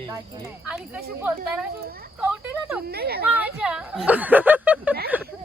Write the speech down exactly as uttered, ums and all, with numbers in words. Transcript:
आणि कशी बोलताना कवटीला ठोकते माझ्या.